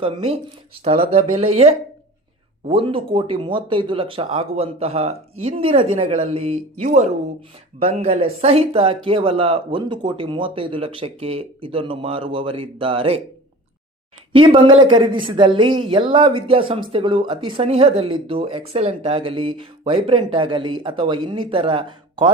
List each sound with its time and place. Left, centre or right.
0.0 s speech: right
14.3 s speech: right